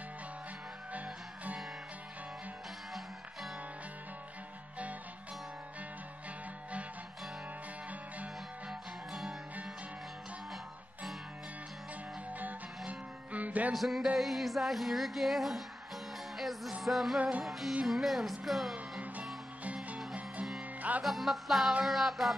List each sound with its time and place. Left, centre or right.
0.9 s music: right
8.6 s music: centre
12.4 s music: right
13.7 s female singing: centre
16.3 s music: centre
16.8 s female singing: centre
17.4 s music: centre
17.8 s female singing: centre
19.6 s music: right
21.0 s female singing: centre